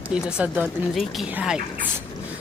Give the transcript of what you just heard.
Dito sa Don Enrique Heights.